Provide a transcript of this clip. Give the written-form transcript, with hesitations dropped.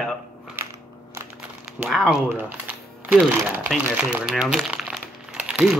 Wow, the Philia, I think that's how you pronounce it. These